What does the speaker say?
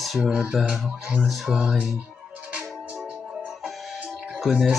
Sur le bar pour la soirée. Connaissent.